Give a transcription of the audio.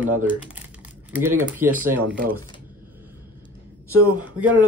Another. I'm getting a PSA on both. So we got another.